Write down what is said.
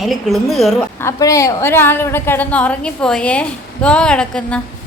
അതിൽ കിളുന്ന് കയറുക. അപ്പോഴേ ഒരാളിവിടെ കിടന്ന് ഉറങ്ങിപ്പോയേ. ഗോ കിടക്കുന്ന.